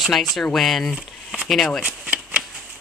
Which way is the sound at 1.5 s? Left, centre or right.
Centre.